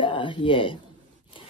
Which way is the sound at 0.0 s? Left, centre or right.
Centre.